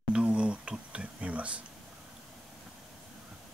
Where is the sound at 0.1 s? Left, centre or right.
Centre.